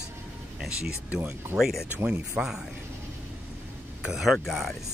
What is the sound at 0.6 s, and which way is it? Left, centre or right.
Speech, centre.